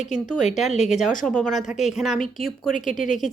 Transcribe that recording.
কিন্তু এটা লেগে যাওয়ার সম্ভাবনা থাকে। এখানে আমি কিউব করে কেটে রেখেছি।